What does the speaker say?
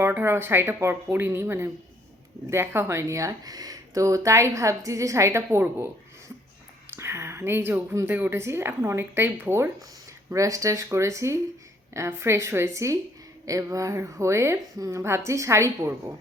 পরোটার শাড়িটা পরিনি, মানে দেখা হয়নি আর, তো তাই ভাবছি যে শাড়িটা পরবো। হ্যাঁ, মানে এই যে ঘুম থেকে উঠেছি, এখন অনেকটাই ভোর, ব্রাশ ট্রাশ করেছি, ফ্রেশ হয়েছি, এবার হয়ে ভাবছি শাড়ি পরবো।